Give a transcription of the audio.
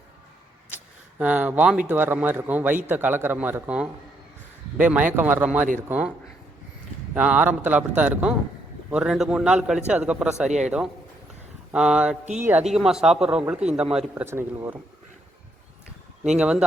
Vomit வர்ற மாதிரி இருக்கும், வயிற்றை கலக்கிற மாதிரி இருக்கும், அப்படியே மயக்கம் வர்ற மாதிரி இருக்கும். ஆரம்பத்தில் அப்படி தான் இருக்கும். ஒரு 2-3 நாள் கழித்து அதுக்கப்புறம் சரியாயிடும். டீ அதிகமாக சாப்பிட்றவங்களுக்கு இந்த மாதிரி பிரச்சனைகள் வரும். நீங்கள் வந்து.